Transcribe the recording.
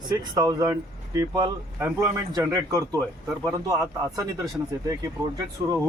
6000 people employment generate करतोय. तर परंतु आज असं निदर्शनास येते की प्रोजेक्ट सुरू.